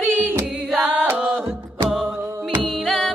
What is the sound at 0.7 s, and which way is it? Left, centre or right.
Music, right.